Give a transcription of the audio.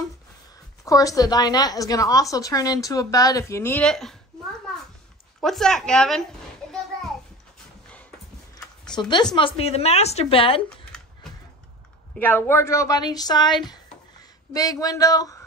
Of course, the dinette is going to also turn into a bed if you need it. Mama. What's that, Gavin? It's a bed. So this must be the master bed. You got a wardrobe on each side. Big window.